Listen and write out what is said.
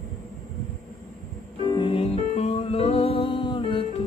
El color de tu